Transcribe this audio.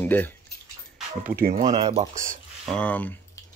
There. I put in one eye box.